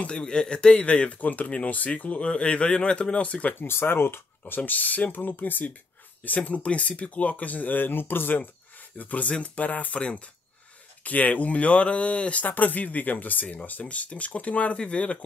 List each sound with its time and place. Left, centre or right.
0.2 s a man's voice: centre
3.5 s speech: left
4.6 s a man's voice: left